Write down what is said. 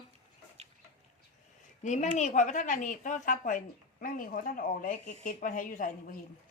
นี่แม่งนี่ข่อยบ่ทันอันนี้โทรศัพท์ข่อยแม่งนี่ข่อยทันออกได้เก็บไปให้อยู่ไสนี่บ่เห็น